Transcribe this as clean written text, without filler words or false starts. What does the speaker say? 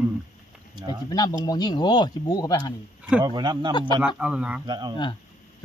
แต่สิไปนำเบิ่งมองยิงโอ้สิบูเข้าไปหั่นอีก บ่นำบ่ รัดเอาเลยนะ รัดเอา อ่า